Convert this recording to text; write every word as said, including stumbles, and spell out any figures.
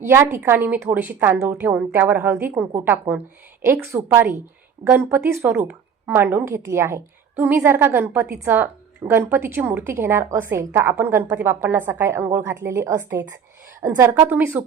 या ठिकाणी मी थोडीशी तांदूळ ठेवून त्यावर हळदी कुंकू टाकून एक सुपारी गणपती स्वरूप मांडून घेतली आहे. तुम्ही जर का गणपतीचं गणपतीची मूर्ती घेणार असेल तर आपण गणपती बाप्पांना सकाळी अंघोळ घातलेली असतेच. जर का तुम्ही.